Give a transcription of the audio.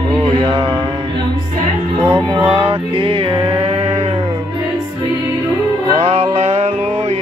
Aleluia. Não sei como aqui eu respiro. Aleluia.